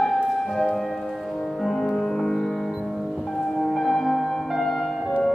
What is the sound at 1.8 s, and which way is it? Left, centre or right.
Music, centre.